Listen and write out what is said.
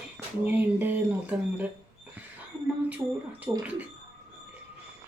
എങ്ങനെയുണ്ട് നോക്കാം. നമ്മുടെ അമ്മ ചൂടാ ചോറ്.